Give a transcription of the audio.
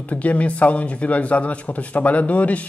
Guia mensal não individualizada nas contas dos trabalhadores.